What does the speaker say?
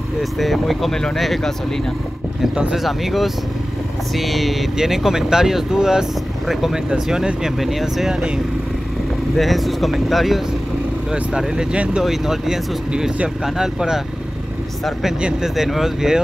Muy comelón de gasolina. Entonces, amigos, si tienen comentarios, dudas, recomendaciones, bienvenidas sean y dejen sus comentarios, los estaré leyendo, y no olviden suscribirse al canal para estar pendientes de nuevos videos.